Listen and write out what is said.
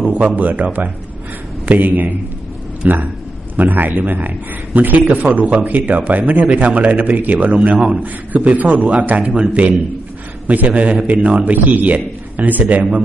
ดูความเบื่อต่อไป เป็นยังไง นะมันหายหรือไม่หายมันคิดก็เฝ้าดูความคิดต่อไปไม่ได้ไปทำอะไรนะไปเก็บอารมณ์ในห้องคือไปเฝ้าดูอาการที่มันเป็น ไม่ใช่ไปเป็นนอนไปขี้เกียจอันนั้นแสดงว่า